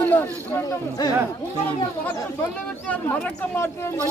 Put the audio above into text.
வாக்கு சொல்லிவிட்டேன், மறக்க மாட்டேன்.